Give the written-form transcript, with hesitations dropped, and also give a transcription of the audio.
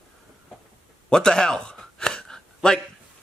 What the hell? Like,